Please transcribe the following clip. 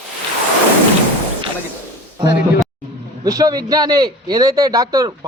విశ్వవిజ్ఞాని ఏదైతే డాక్టర్.